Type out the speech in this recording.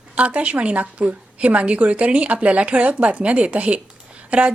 आकाशवाणी नागपूर. हेमांगी कुलकर्णी आपल्याला ठळक बातम्या देत आहे.